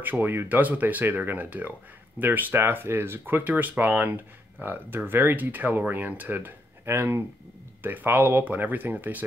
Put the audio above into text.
VirtualU does what they say they're going to do. Their staff is quick to respond, they're very detail-oriented, and they follow up on everything that they say.